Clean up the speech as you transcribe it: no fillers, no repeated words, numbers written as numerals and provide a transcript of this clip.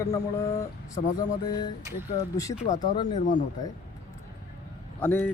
कारणामुळं समाजामध्ये एक दूषित वातावरण निर्माण होत आहे आणि.